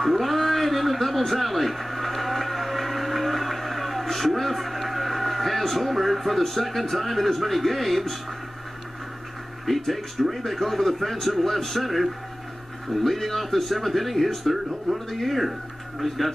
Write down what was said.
Right into doubles alley. Swift has homered for the second time in as many games. He takes Drabik over the fence in left center, leading off the seventh inning, his third home run of the year. Well, he's got